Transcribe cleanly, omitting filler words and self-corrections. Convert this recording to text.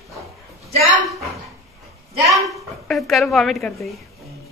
Jump jump. कर vomit कर देगी।